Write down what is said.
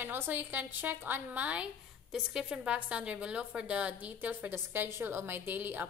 And also you can check on my description box down there below for the details for the schedule of my daily.